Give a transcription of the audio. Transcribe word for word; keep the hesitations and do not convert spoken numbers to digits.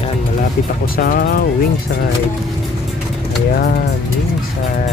Ayan, malapit ako sa Wingside. Ayan, Wingside.